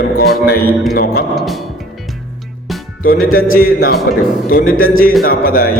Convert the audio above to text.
കോർണായി നോക്കാം. 95 40, 95 40.